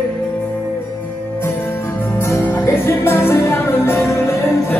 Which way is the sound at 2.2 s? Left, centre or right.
Left.